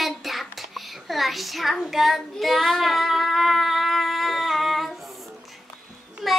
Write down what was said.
Dat lassan gazdas.